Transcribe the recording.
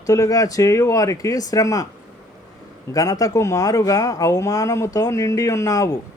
మత్తులుగా చేయువారికి శ్రమ. ఘనతకు మారుగా అవమానముతో నిండియున్నావు.